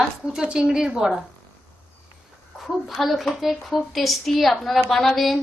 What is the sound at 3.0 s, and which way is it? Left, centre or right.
A woman's voice, centre.